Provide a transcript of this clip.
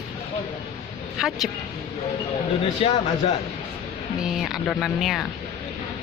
Hacip. Indonesia Mazal. Nih adonannya.